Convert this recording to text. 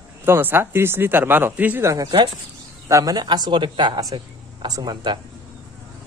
Tono sa 30 liter mano, 30 liter hwnkha khe tar mane aswk odek ta, aswk, aswk manta.